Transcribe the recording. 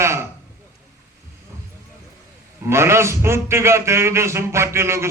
మనస్ఫూర్తిగా తెలుగుదేశం పార్టీలోకి.